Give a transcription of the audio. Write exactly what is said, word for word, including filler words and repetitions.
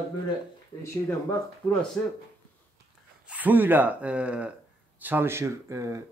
Böyle şeyden bak, burası suyla e, çalışır. E,